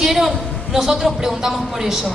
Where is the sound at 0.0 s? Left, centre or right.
Centre.